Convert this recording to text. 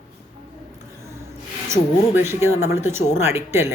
ചോറ് ഉപേക്ഷിക്കുന്നത് നമ്മളിപ്പോൾ ചോറിന് അഡിക്റ്റ് അല്ലേ.